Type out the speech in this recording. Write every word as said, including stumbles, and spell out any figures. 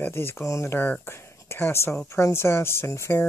Got these glow-in-the-dark castle princess and fairy.